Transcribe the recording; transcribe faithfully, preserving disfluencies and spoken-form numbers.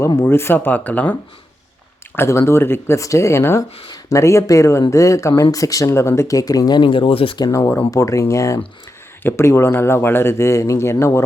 முழுசாக பார்க்கலாம். அது வந்து ஒரு ரிக்வெஸ்ட்டு. ஏன்னா நிறைய பேர் வந்து கமெண்ட் செக்ஷனில் வந்து கேட்குறீங்க, நீங்கள் ரோசஸ்க்கு என்ன உரம் போடுறீங்க, எப்படி இவ்வளோ நல்லா வளருது, நீங்கள் என்ன உரம்.